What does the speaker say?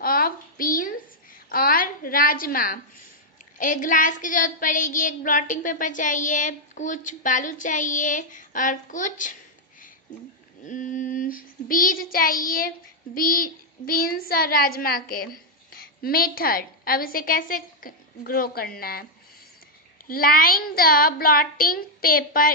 Of beans और राजमा। एक glass की जरूरत पड़ेगी, एक ब्लॉटिंग पेपर चाहिए, कुछ बालू चाहिए और कुछ बीज चाहिए बीन्स और राजमा के। मेथड, अब इसे कैसे ग्रो करना है। Lying the blotting paper.